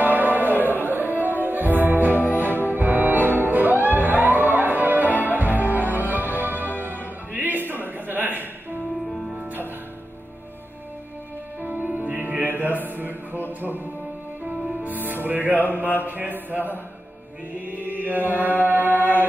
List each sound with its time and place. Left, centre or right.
0.0 s music: right
11.6 s music: right
17.6 s mantra: right
18.6 s music: right